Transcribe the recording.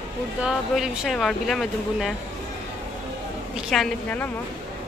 Burada böyle bir şey var. Bilemedim bu ne. Dikenli falan ama.